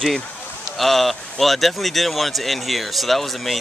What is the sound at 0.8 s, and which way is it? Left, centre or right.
Speech, centre.